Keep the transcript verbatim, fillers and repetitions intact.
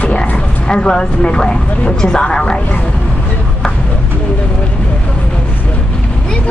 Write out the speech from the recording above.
Theater, as well as the Midway, which is on our right.